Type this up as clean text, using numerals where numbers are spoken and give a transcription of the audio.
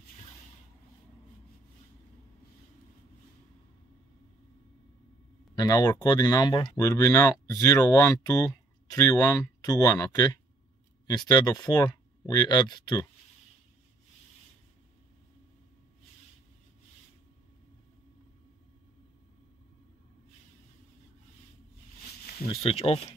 And our coding number will be now 0123121, okay? Instead of 4, we add 2. We switch off.